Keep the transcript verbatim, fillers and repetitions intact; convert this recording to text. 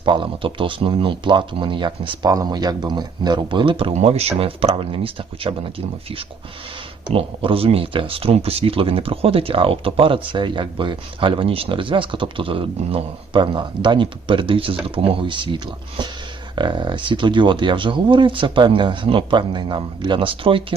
Спалимо. Тобто основну плату ми ніяк не спалимо, як би ми не робили, при умові, що ми в правильне місце хоча б надінемо фішку. Ну, розумієте, струм по світлові не проходить, а оптопара — це якби гальванічна розв'язка, тобто, ну, певна дані передаються за допомогою світла. Е, Світлодіоди я вже говорив, це певне, ну, певний нам для настройки.